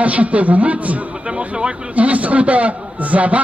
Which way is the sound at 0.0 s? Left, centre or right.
Right.